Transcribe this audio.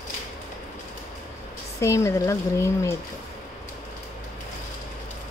Same இதில் க்ரீனுமே இருக்குது.